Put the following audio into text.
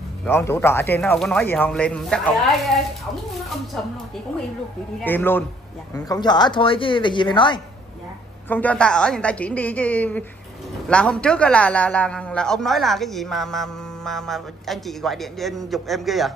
Rồi ông chủ trọ ở trên nó ông có nói gì không? Lên chắc ông. Trời ơi, ổng sùm luôn, chị cũng im luôn, chị đi ra. Im luôn. Dạ. Ừ, không cho ở thôi chứ việc gì phải nói. Dạ. Không cho người ta ở thì người ta chuyển đi chứ. Là hôm trước là ông nói là cái gì mà anh chị gọi điện cho em giục em kia à?